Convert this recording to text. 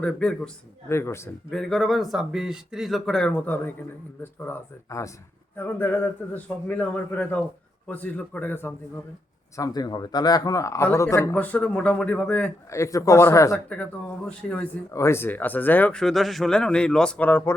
বের করছি। বের করছেন। বের করার পর 26-30 লক্ষ টাকার মতো আমি এখানে ইনভেস্ট করা আছে। আচ্ছা। এখন দেখা যাচ্ছে যে সব মিলে আমার প্রায় তাও 25 লক্ষ টাকা সামথিং হবে। সামথিং হবে। তাহলে এখন আপাতত তাহলে এক বছরে মোটামুটি ভাবে একটু কভার হয়ে 5-7 লাখ টাকা তো অবশ্যই হয়েছে। হয়েছে। আচ্ছা, যাই হোক, সুদর্শন শুনলেন, উনি লস করার পর।